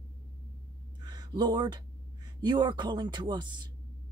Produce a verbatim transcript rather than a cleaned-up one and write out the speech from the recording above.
Lord, you are calling to us.